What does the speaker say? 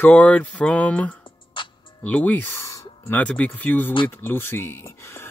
Card from Luis, not to be confused with Lucy.